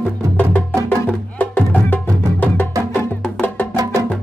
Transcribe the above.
(no speech)